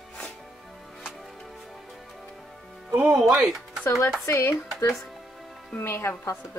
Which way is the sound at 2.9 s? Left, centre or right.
Right.